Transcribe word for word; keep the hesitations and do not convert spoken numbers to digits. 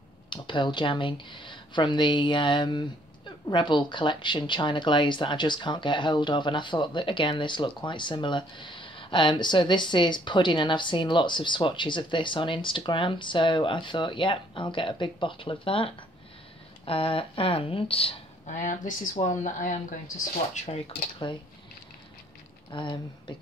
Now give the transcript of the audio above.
or Pearl Jamming, from the um, Rebel collection China Glaze that I just can't get hold of, and I thought that again this looked quite similar. Um, so this is Pudding, and I've seen lots of swatches of this on Instagram, so I thought, yeah, I'll get a big bottle of that. Uh, and I am, this is one that I am going to swatch very quickly, um,